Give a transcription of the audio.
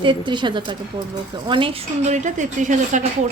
33,000 টাকা পড়বে। ওকে, অনেক সুন্দর এটা, 33,000 টাকা পড়বে।